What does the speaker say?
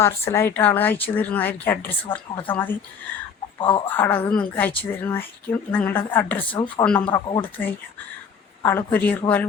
പാർസലായിട്ട് ആൾ അയച്ചു തരുന്നതായിരിക്കും. അഡ്രസ്സ് പറഞ്ഞു കൊടുത്താൽ മതി. അപ്പോൾ ആളത് നിങ്ങൾക്ക് അയച്ചു തരുന്നതായിരിക്കും. നിങ്ങളുടെ അഡ്രസ്സും ഫോൺ നമ്പറൊക്കെ കൊടുത്തു കഴിഞ്ഞാൽ ആൾ കൊറിയർ പോലെ.